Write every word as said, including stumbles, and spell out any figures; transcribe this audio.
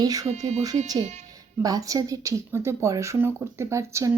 শেষ হতে বসেছে, বাচ্চাদের ঠিকমতো পড়াশুনো করতে পারছেন।